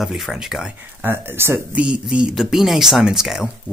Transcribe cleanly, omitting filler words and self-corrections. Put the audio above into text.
Lovely French guy. So the Binet-Simon scale